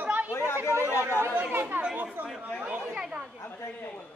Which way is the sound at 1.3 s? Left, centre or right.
Right.